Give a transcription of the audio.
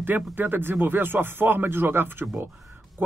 Tempo tenta desenvolver a sua forma de jogar futebol.